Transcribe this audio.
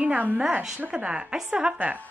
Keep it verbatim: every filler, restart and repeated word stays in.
Now Mersh, look at that. I still have that.